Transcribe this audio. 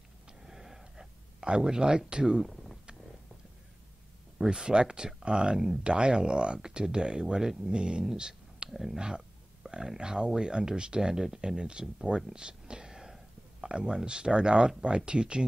I would like to reflect on dialogue today, what it means and how we understand it and its importance. I want to start out by teaching.